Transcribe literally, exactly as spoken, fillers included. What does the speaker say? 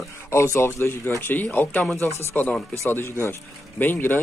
Olha os ovos da gigante aí. Olha o tamanho dos ovos dessas codornas, pessoal da gigante. Bem grande.